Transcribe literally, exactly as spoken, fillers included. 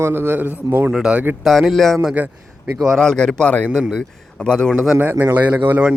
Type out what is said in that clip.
പോലത്തെ ഒരു സംഭവം ഉണ്ട് കേട്ടോ. അത് കിട്ടാനില്ല എന്നൊക്കെ മിക്കവാറും ആൾക്കാർ പറയുന്നുണ്ട്. അപ്പോൾ അതുകൊണ്ട് തന്നെ നിങ്ങളെ കയ്യിലൊക്കെ വല്ല വണ്ടി.